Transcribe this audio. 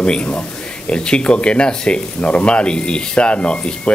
Mismo. El chico que nace normal y sano y puede